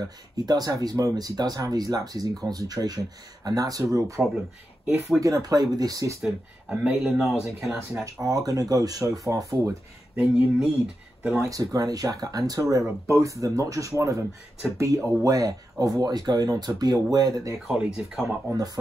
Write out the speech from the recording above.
He does have his moments. He does have his lapses in concentration, and that's a real problem. If we're going to play with this system and Maitland-Niles and Kolasinac are going to go so far forward, then you need the likes of Granit Xhaka and Torreira, both of them, not just one of them, to be aware of what is going on, to be aware that their colleagues have come up on the flank.